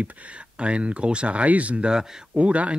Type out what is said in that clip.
Ein großer Reisender oder ein